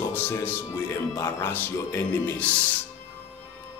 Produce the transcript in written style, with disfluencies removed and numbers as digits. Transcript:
Success will embarrass your enemies.